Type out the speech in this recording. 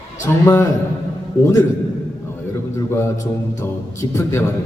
정말 오늘은 여러분들과 좀 더 깊은 대화를.